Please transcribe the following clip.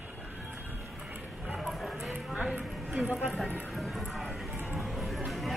しんどかったね。